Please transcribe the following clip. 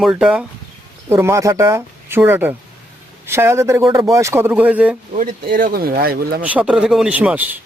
মূলটা, ওর মাথাটা, চূড়াটা। শাহিওয়াল জাতের গরুটার বয়স কতটুকু হয়েছে? ওইটা এরকমই ভাই, বললাম। 17 থেকে 19 মাস।